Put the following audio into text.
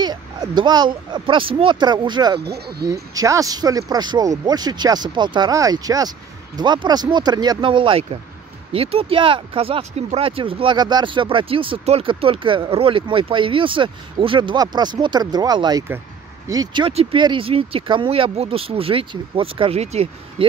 Два просмотра уже час, что ли, прошел, больше часа, полтора и час. Два просмотра, ни одного лайка. И тут я к казахским братьям с благодарностью обратился, только-только ролик мой появился, уже два просмотра, два лайка. И что теперь, извините, кому я буду служить? Вот скажите.